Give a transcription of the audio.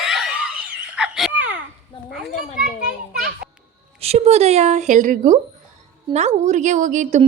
ಶುಭೋದಯ ಎಲ್ರಿಗೂ. ನಾವು ಊರಿಗೆ ಹೋಗಿ ತುಂಬ.